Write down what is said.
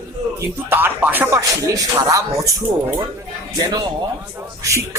কিন্তু তার পাশাপাশি সারা বছর যেন শিক্ষা।